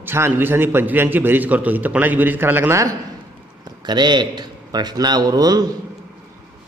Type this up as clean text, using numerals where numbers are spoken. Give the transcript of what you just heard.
छान, 20 आणि 25 यांची बेरीज करतो. इथं कोणाची बेरीज करायला लागणार? करेक्ट, प्रश्नावरून.